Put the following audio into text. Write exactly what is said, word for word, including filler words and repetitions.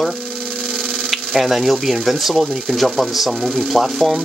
And then you'll be invincible, and you can jump onto some moving platform.